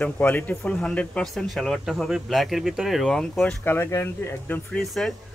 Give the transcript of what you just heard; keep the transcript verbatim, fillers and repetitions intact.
একদম quality full hundred percent. সালোয়ারটা হবে ব্ল্যাকের ভিতরে, রং কস কালার গ্যারান্টি, একদম ফ্রি সাইজ।